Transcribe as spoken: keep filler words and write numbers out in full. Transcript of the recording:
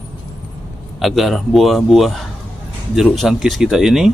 Agar buah-buah jeruk Sunkist kita ini.